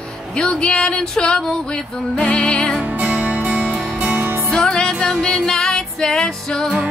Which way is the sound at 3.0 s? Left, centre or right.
Right.